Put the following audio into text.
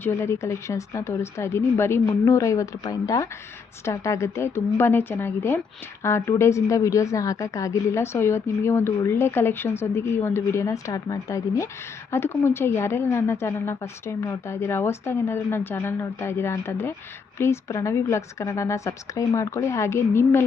Jewellery ಕಲೆಕ್ಷನ್ಸ್ನ ತೋರಿಸ್ತಾ ಇದ್ದೀನಿ. ಬರೀ 350 ರೂಪಾಯಿಂದ ಸ್ಟಾರ್ಟ್ ಆಗುತ್ತೆ. ತುಂಬಾ ಚೆನ್ನಾಗಿದೆ. 2 ಡೇಸಿಂದ ವೀಡಿಯೋಸ್ನ ಹಾಕೋಕ್ಕಾಗಿರಲಿಲ್ಲ. ಸೊ ಇವತ್ತು ನಿಮಗೆ ಒಂದು ಒಳ್ಳೆ ಕಲೆಕ್ಷನ್ಸ್ ಒಂದಿಗೆ ಈ ಒಂದು ವಿಡಿಯೋನ ಸ್ಟಾರ್ಟ್ ಮಾಡ್ತಾ ಇದ್ದೀನಿ. ಅದಕ್ಕೂ ಮುಂಚೆ ಯಾರೆಲ್ಲ ನನ್ನ ಚಾನಲ್ನ ಫಸ್ಟ್ ಟೈಮ್ ನೋಡ್ತಾ ಇದ್ದೀರಾ, ಹೊಸ್ದಾಗಿ ಏನಾದರೂ ನನ್ನ ಚಾನಲ್ ನೋಡ್ತಾ ಇದ್ದೀರಾ ಅಂತಂದರೆ ಪ್ಲೀಸ್ ಪ್ರಣವಿ ವ್ಲಾಗ್ಸ್ ಕನ್ನಡನ ಸಬ್ಸ್ಕ್ರೈಬ್ ಮಾಡ್ಕೊಳ್ಳಿ. ಹಾಗೆ ನಿಮ್ಮೆಲ್ಲ.